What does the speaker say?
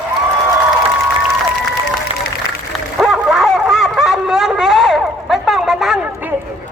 พวกเราถ้าการเมืองดีไม่ต้องมานั่ง